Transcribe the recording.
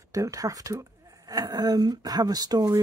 Don't have to have a story.